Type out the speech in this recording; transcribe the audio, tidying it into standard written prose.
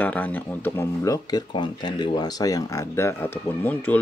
Caranya untuk memblokir konten dewasa yang ada ataupun muncul.